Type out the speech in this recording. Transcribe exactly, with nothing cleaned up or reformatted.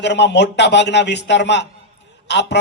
મોટા ભાગના વિસ્તારમાં આ.